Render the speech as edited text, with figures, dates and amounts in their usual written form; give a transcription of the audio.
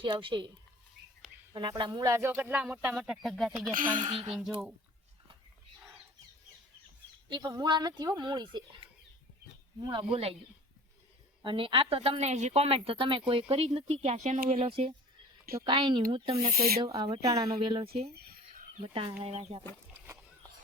આવશે. અને આપણા મૂળા જો કેટલા મોટા મોટા ઢગા થઈ ગયા પાણી પી પીને. જો, એ પણ મૂળા નથી હો, મૂળી છે. મૂળા બોલાઈ ગયું. અને આ તો તમને હજી કોમેન્ટ તો તમે કોઈ કરી જ નથી કે આ શેનો વેલો છે, તો કાંઈ નહીં, હું તમને કહી દઉં, આ વટાણાનો વેલો છે. વટાણા લાવ્યા છે આપણે.